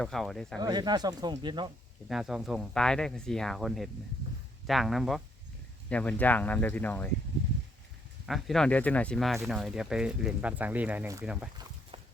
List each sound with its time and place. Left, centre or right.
0.0 s speech: centre
0.6 s speech: centre
2.0 s speech: centre
8.3 s speech: centre